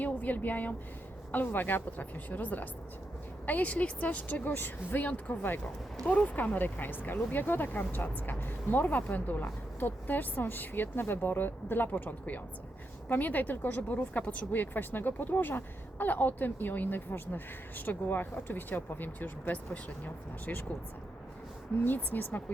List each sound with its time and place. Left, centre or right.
0.0 s speech: left
21.8 s speech: left